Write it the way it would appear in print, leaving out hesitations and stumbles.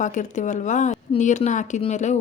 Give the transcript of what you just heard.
ಹಾಕಿರ್ತೀವಲ್ವ, ನೀರನ್ನ ಹಾಕಿದ ಮೇಲೆ.